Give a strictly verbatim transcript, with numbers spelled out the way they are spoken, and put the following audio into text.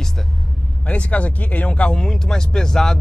Mas nesse caso aqui, ele é um carro muito mais pesado.